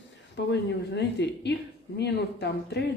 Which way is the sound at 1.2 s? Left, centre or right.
Left.